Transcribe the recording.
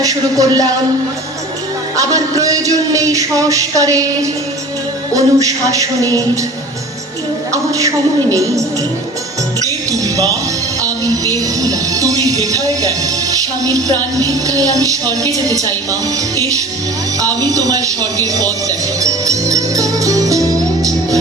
শুরু করলাম। আমার প্রয়োজন নেই সংস্কারের, অনুশাসনের, আমার সময় নেই। কে তুমি মা? আমি বেহুলা। তুমি হেথায় কেন? স্বামীর প্রাণ ভিক্ষায় আমি স্বর্গে যেতে চাই মা। এসো, আমি তোমায় স্বর্গের পথ দেখাবো।